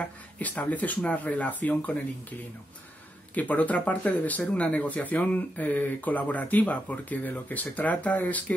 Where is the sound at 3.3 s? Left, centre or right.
Left.